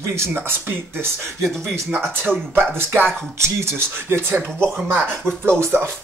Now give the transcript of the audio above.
Reason that I speak this, yeah, the reason that I tell you about this guy called Jesus. Yeah, Temple rock 'em out with flows that are.